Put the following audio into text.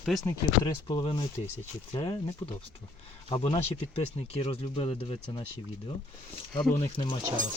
Підписників 3,5 тисячі. Це неподобство. Або наші підписники розлюбили дивитися наші відео, або у них нема часу.